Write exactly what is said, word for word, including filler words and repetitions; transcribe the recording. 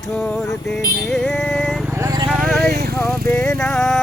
পাথর দেহে ঠাঁই হবে না।